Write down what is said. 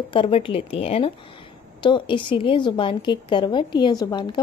करवट लेती है ना, तो इसीलिए ज़ुबान की करवट या ज़ुबान का।